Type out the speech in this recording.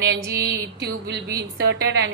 NG tube will be inserted and